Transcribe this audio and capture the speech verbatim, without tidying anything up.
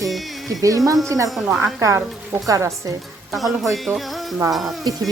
কি বেইমান চিনার কোনো আকার ওকার আছে, তাহলে হয়তো বা পৃথিবী।